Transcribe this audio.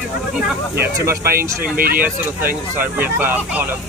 Yeah, too much mainstream media sort of thing. So we've kind of